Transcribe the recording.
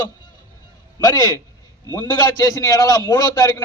మరి ముందుగా చేసిన ఎడల 3వ తారీఖున.